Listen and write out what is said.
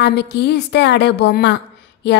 ఆమె కీ ఇస్తే ఆడే బొమ్మ.